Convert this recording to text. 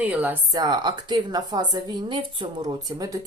Змінилася активна фаза війни в цьому році. Ми до